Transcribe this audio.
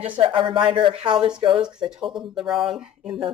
Just a reminder of how this goes, because I told them the wrong in the